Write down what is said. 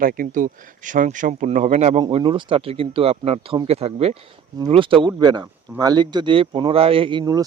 কিন্তু স্বয়ংসম্পূর্ণ হবে না এবং ওই নুরুস্তাটি কিন্তু আপনার থমকে থাকবে, নুরুস্তা উঠবে না। মালিক যদি পুনরায় এই।